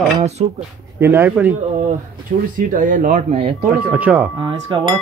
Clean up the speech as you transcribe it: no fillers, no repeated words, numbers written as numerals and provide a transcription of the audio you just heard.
Soup का। ये knife नहीं? छुरी सीट आया है, लॉट में आया है थोड़ा सा। अच्छा। हाँ, इसका।